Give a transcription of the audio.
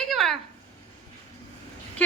की बाळा.